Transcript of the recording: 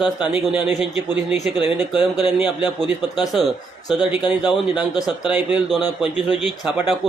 स्थानिक गुन्हे अन्वेषणचे पोलीस निरीक्षक रवींद्र कळमकर यांनी आपल्या पोलीस पथकासह सदर ठिकाणी जाऊन दिनांक 17 एप्रिल 2025 रोजी छापा टाकून.